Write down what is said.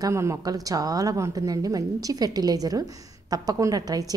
మన మొక్కలకు చాలా బాగుంటుందండి. మంచి ఫెర్టిలైజరు, తప్పకుండా ట్రై.